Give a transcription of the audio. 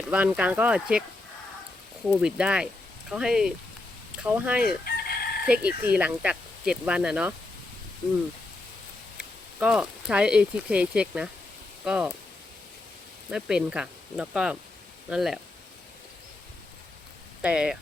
วันการก็เช็ค โควิดได้เขาให้ เช็คอีกทีหลังจาก7 วันอ่ะเนาะ ก็ใช้ ATK เช็คนะ ก็ ไม่เป็นค่ะ แล้วก็นั่นแหละ แต่